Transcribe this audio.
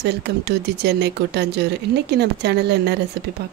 Welcome to the Chennai Kootanchoru. இன்றைக்கி நம்ம சேனலில் என்ன ரெசிபி பார்க்க